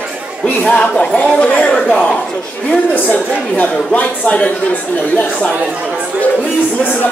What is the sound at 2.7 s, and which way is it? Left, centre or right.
A woman's voice, left.